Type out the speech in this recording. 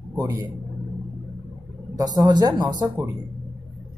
20, 10,920।